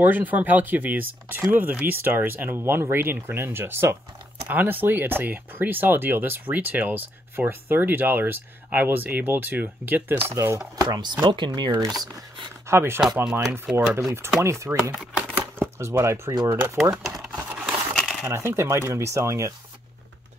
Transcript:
Origin Form Palkia Vs, 2 of the V-Stars, and 1 Radiant Greninja. So, honestly, it's a pretty solid deal. This retails for $30. I was able to get this, though, from Smoke and Mirrors Hobby Shop online for, I believe, $23 is what I pre-ordered it for. And I think they might even be selling it.